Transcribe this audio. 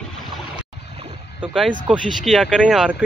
तो गाइस कोशिश किया करें यार।